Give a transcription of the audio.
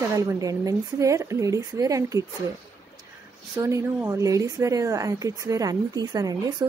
Available ఉంటాయండి. Men's wear, ladies wear and kids wear. So నేను ladies wear, kids wear అన్నీ తీసానండి. So.